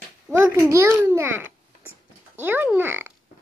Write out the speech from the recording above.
Look, you nut. You nut.